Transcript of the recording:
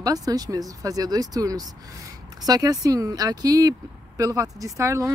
Bastante mesmo, fazia 2 turnos. Só que assim, aqui, pelo fato de estar longe,